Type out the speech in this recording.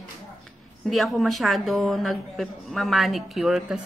Hindi ako masyado nagmamanicure kasi.